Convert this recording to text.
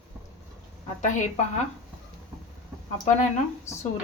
आता हे पहा, आपण आहे ना.